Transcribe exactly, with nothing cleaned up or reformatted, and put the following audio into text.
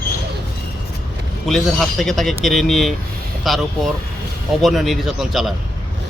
পুলিশের হাত থেকে তাকে কেড়ে নিয়ে তার উপর অবর্ণনীয় নির্যাতন চালায়।